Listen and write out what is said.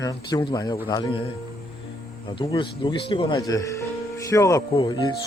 비용도 많이 하고 나중에 녹이 슬거나 이제 휘어갖고 이.